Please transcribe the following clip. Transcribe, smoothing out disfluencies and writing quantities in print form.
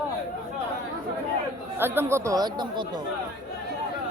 একদম কত? একদম কত?